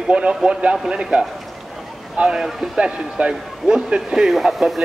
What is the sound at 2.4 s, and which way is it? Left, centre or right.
Speech, centre.